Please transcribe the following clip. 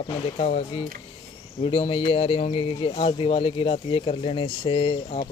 आपने देखा होगा कि वीडियो में ये आ रही होंगी कि आज दिवाली की रात ये कर लेने से आप।